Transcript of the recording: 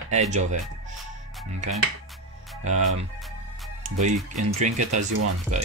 edge of it, okay? But you can drink it as you want, but